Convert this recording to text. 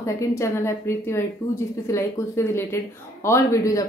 Second channel है प्रीति 2, जिस पे सिलाई कोर्स से related all videos.